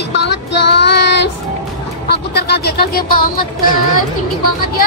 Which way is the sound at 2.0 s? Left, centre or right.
Left.